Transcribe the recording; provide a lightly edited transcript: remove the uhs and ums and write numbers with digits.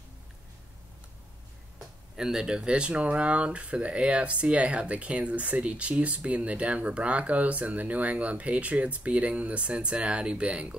In the divisional round for the AFC, I have the Kansas City Chiefs beating the Denver Broncos and the New England Patriots beating the Cincinnati Bengals.